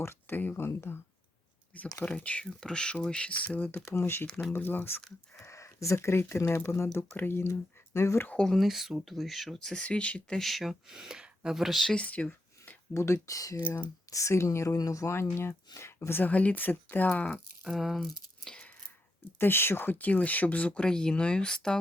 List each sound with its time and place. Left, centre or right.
0.0 s speech: left
1.7 s speech: centre
3.8 s speech: left
5.4 s speech: left
8.3 s speech: centre
8.5 s speech: centre
11.9 s a sound: centre
12.9 s speech: left; by 17.4 s centre
17.6 s speech: centre
18.4 s a sound: centre
19.4 s speech: left; by 21.8 s centre